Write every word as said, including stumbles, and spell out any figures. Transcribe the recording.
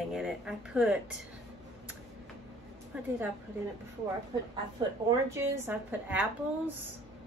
In it. I put, what did I put in it before? I put, I put oranges, I put apples.